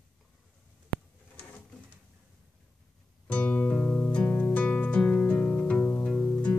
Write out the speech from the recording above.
(no speech)